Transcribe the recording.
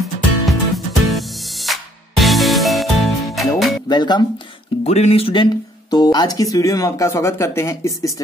Hello, welcome, good evening student. तो आज की इस वीडियो में आपका स्वागत करते हैं इस।